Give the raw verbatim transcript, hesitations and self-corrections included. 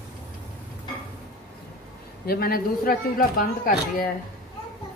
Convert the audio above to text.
ये मैंने दूसरा चूल्हा बंद कर दिया है।